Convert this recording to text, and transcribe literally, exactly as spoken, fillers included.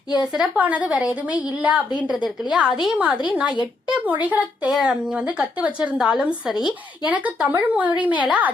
சிறப்பானது வேற எதுவுமே இல்லை அப்படின்றது இருக்கு இல்லையா? அதே மாதிரி நான் எட்டு மொழிகளை தே வந்து கற்று வச்சிருந்தாலும் சரி, எனக்கு தமிழ் மொழி மேலே.